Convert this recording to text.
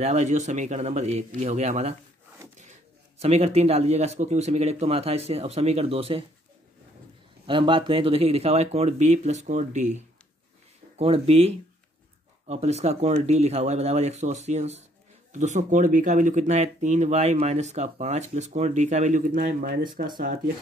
बराबर 0, समीकरण नंबर 1। ये हो गया हमारा समीकरण 3 डाल दीजिएगा इसको, क्योंकि समीकरण 1 तो हमारा था इससे। अब समीकरण 2 से अगर हम बात करें तो देखिए लिखा हुआ है कोण बी प्लस कोण डी, कोण बी और प्लस का कोण डी लिखा हुआ है बराबर 180 अंश। तो दोस्तों कोण बी का वैल्यू कितना है 3y minus का 5 प्लस कोण डी का वैल्यू कितना है माइनस का 7x।